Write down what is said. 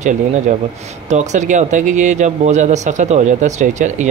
चली ना जब, तो अक्सर क्या होता है कि ये जब बहुत ज़्यादा सख्त हो जाता है स्ट्रेचर।